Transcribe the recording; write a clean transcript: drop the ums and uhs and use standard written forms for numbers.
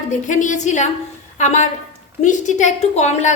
দেখে নিয়েছিলাম আমার মিষ্টিটা একটু কম।